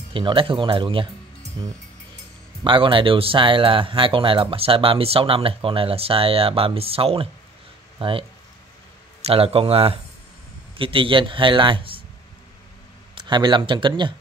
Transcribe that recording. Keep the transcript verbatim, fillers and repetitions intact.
Thì nó đắt hơn con này luôn nha. Ừ. Ba con này đều size là hai con này là size ba mươi sáu năm này, con này là size ba mươi sáu này. Đấy. Đây là con uh, Citizen Highlight hai mươi lăm chân kính nha.